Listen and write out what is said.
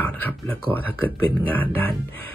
นะครับ แล้วก็ถ้าเกิดเป็นงานด้าน